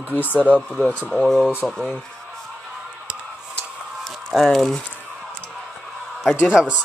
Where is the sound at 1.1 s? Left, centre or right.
Centre.